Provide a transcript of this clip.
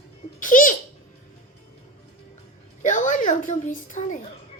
키! 저번이랑 좀 비슷하네요.